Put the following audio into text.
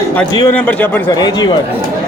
ఆ GO number చెప్పండి sir, ఏ GO అది?